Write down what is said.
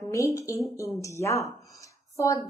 Make in India. For